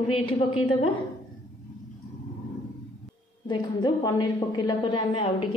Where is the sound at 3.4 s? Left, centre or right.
Centre.